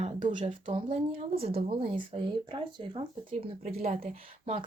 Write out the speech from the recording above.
Дуже втомлені, але задоволені своєю працею, і вам потрібно приділяти максимум.